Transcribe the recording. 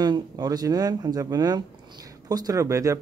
어르신은, 환자분은 posterior medial.